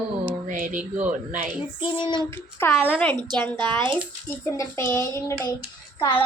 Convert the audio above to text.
Very good, nice. ഇനി നമുക്ക് colour അടിക്കാം ഗായ്സ്. ടീച്ചറിന്റെ പേരും കൂടെ കളർ.